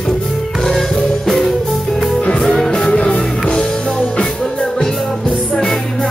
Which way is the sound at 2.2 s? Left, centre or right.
Left.